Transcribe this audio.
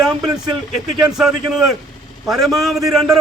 ആംബുലൻസിൽ എത്തിക്കാൻ സാധിക്കുന്നത്. പരമാവധി 2.5.